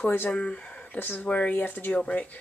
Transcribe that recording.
Poizon, this is where you have to jailbreak.